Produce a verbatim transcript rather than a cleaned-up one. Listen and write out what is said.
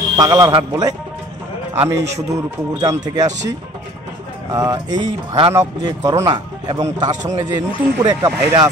পাগলারহাট বলে। আমি সুদূর কুকুরজান থেকে আসছি। এই ভয়ানক যে করোনা এবং তার সঙ্গে যে নতুন করে একটা ভাইরাস।